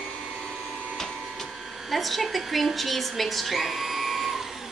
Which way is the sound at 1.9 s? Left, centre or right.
Centre.